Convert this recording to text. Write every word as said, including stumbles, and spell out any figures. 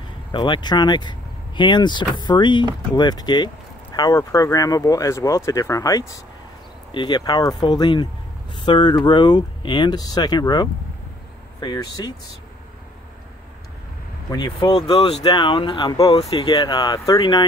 Electronic hands-free lift gate, power programmable as well to different heights. You get power folding third row and second row for your seats. When you fold those down on both, you get uh, thirty-nine.